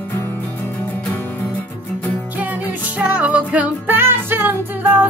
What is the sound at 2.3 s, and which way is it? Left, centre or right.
Music, right.